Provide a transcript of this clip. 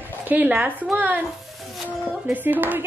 Okay, last one. Let's see who we